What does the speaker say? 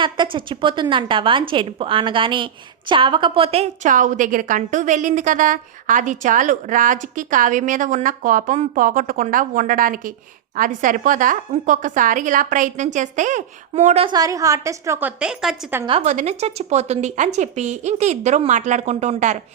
అత్త చచ్చిపోతుందంటావా అని అనగానే, చావకపోతే చావు దగ్గరకంటూ వెళ్ళింది కదా, అది చాలు రాజుకి కావ్య మీద ఉన్న కోపం పోగొట్టకుండా ఉండడానికి. అది సరిపోదా? ఇంకొకసారి ఇలా ప్రయత్నం చేస్తే మూడోసారి హార్ట్ స్ట్రోక్ వస్తే ఖచ్చితంగా వదిన చచ్చిపోతుంది అని చెప్పి ఇంక ఇద్దరు మాట్లాడుకుంటూ ఉంటారు.